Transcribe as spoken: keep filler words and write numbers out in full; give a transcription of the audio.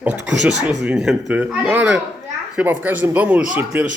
Odkurzacz rozwinięty. No ale chyba w każdym domu już się pierwszy.